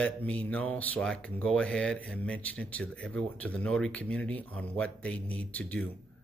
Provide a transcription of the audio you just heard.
Let me know so I can go ahead and mention it to everyone, to the notary community on what they need to do.